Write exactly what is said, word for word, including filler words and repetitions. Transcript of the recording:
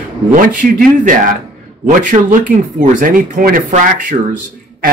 Once you do that, what you're looking for is any point of fractures.